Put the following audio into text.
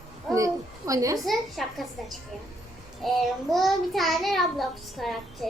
Ne? O ne? Burası şapkası da çıkıyor. Bu bir tane Roblox karakteri.